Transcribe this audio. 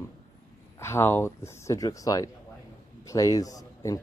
How the Sidrick site plays